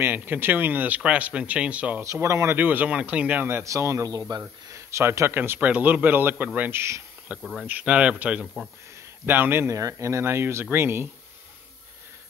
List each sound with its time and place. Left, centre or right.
0.0 s a man's voice: right
2.2 s speech: right
2.5 s a man's voice: right
3.4 s a man's voice: right
9.8 s speech: right